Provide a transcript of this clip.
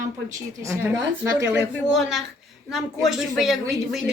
Нам повчитися на телефонах. Нам коштів би як.